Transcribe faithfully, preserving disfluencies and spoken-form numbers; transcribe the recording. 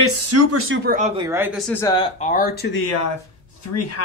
It's super, super ugly, right? This is a r to the uh, three half.